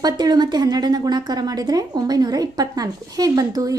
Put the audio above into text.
77 ಮತ್ತು 12ನ್ನು ಗುಣಾಕಾರ ಮಾಡಿದರೆ 924. ಹೇಗೆ ಬಂತು?